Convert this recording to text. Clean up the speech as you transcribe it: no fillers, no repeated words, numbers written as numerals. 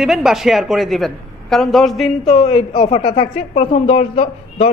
দিবেন বা শেয়ার করে দিবেন, কারণ 10 দিন তো এই অফারটা থাকছে। প্রথম 10